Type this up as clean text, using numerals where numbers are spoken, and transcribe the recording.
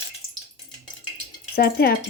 સાથે.